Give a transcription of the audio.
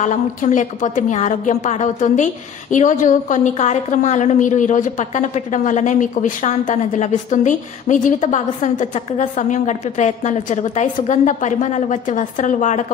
చాలా ముఖ్యం, లేకపోతే మీ ఆరోగ్యం పాడవుతుంది. ఈరోజు కొన్ని కార్యక్రమాలను మీరు ఈరోజు పక్కన పెట్టడం వల్లనే మీకు విశ్రాంతి అనేది లభిస్తుంది. మీ జీవిత భాగస్వామితో చక్కగా సమయం గడిపే ప్రయత్నాలు జరుగుతాయి. సుగంధ పరిమాణాలు వచ్చే వస్త్రాలు వాడకం.